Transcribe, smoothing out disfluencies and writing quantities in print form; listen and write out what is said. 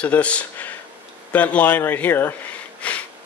To this bent line right here.